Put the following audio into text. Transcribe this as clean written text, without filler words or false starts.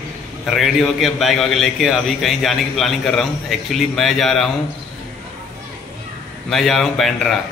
Ready होके bag वैग लेके अभी कहीं जाने की प्लानिंग कर रहा हूँ। एक्चुअली मैं जा रहा हूँ बांद्रा।